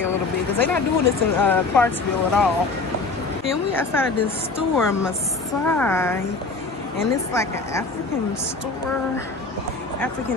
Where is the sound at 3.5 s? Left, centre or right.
Centre.